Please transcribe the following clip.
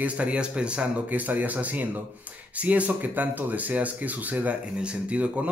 ¿Qué estarías pensando? ¿Qué estarías haciendo? Si eso que tanto deseas que suceda en el sentido económico